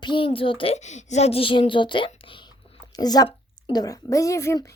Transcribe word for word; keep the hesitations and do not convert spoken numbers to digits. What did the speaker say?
pięć złotych, za dziesięć złotych, za... Dobra, będzie film.